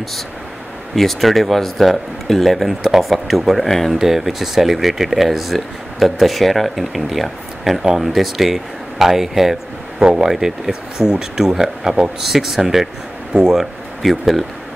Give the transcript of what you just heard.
Yesterday was the 11th of October, and which is celebrated as the Dussehra in India. And on this day, I have provided a food to about 600 poor people.